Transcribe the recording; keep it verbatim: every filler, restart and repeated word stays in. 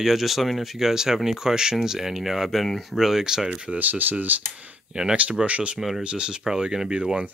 Yeah, just let me know if you guys have any questions, and you know, I've been really excited for this. This is, you know, next to brushless motors, this is probably gonna be the one